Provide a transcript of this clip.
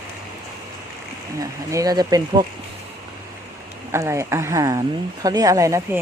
อันนี้ก็จะเป็นพวก อะไรอาหารเขาเรียกอะไรนะเพ